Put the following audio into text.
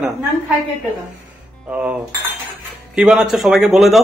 না। কি বানাচ্ছ সবাইকে বলে দাও।